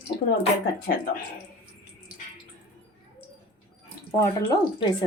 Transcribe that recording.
ఇప్పుడు వంకాయలు కట్ చేద్దాం. వాటర్లో ఉప్పు వేసాను.